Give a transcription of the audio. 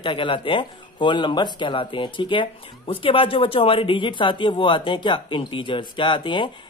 क्या कहलाते हैं? होल नंबर्स कहलाते हैं, ठीक है। उसके बाद जो बच्चों हमारी डिजिट्स आती है वो आते हैं क्या? इंटीजर्स। क्या आते हैं?